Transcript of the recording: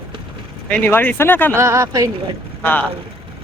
એની વાડી છે ને કાના? હા, ફઈની વાડી. હા.